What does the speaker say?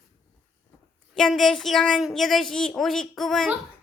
현재 시간은 8시 59분.